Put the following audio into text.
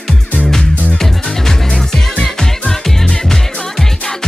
Give me paper, give me paper, ain't got.